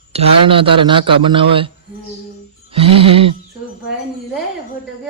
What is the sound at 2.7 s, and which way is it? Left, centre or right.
Speech, centre.